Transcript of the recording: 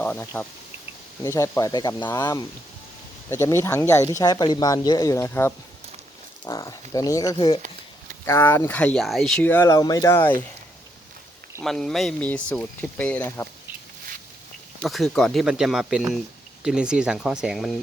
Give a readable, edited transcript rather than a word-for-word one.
ต่อนะครับ นี่ใช้ปล่อยไปกับน้ำ แต่จะมีถังใหญ่ที่ใช้ปริมาณเยอะอยู่นะครับ ตัวนี้ก็คือ การขยายเชื้อเราไม่ได้ มันไม่มีสูตรที่เป๊ะนะครับ ก็คือก่อนที่มันจะมาเป็นจุลินทรีย์สังเคราะห์แสงมัน